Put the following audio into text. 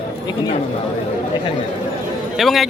এবং।